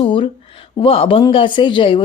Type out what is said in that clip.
सूर व अभंगाचे जैव.